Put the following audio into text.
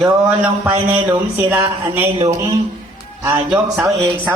โยนลงไปในหลุมศิลาในหลุม ยกเสาเอกเสา